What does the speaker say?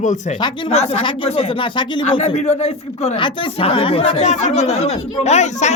বলছে। শাকিল বলছে, শাকিল বলছে, না শাকিলই বলছে। আপনার ভিডিওটা স্কিপ করেন। আচ্ছা, এখন শাকিল বলছে। আপনি আমার কথা শুনেন। এই।